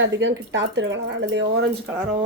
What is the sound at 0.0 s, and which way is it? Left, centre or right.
A woman's voice, right.